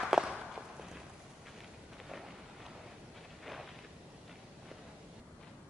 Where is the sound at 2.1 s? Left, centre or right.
Centre.